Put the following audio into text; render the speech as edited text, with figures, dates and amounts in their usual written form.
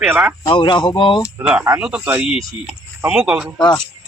પેલા. આવું રાખો બહુ. રહાનું તો કરીએ છીએ, અમુક કહું છું. હા.